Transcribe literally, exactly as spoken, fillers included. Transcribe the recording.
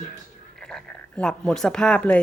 หลับหมดสภาพเลย